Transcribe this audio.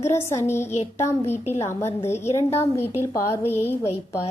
வக்ர சனி 8ஆம் வீட்டில் அமர்ந்து 2ஆம் வீட்டில் பார்வையை வைப்பார்.